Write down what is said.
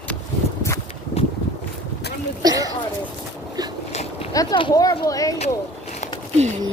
I'm the dirt artist. That's a horrible angle.